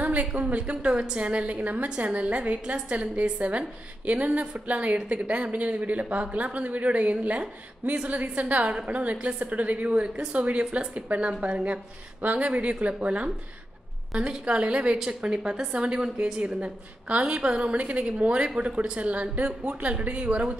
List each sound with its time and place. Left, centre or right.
0.0 s a woman's voice: right
18.8 s a woman's voice: right